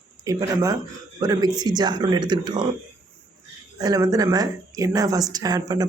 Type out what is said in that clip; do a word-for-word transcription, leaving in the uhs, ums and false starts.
இப்போ நம்ம ஒரு மிக்சி ஜார் ஒன்று எடுத்துக்கிட்டோம். அதில் வந்து நம்ம என்ன ஃபஸ்ட்டு ஆட் பண்ண.